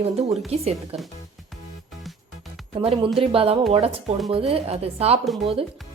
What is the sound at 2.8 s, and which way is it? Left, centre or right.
A woman's voice, right.